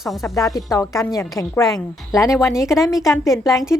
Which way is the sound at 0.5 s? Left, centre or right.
Left.